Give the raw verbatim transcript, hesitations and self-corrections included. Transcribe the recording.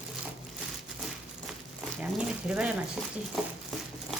양념이 들어가야 맛있지.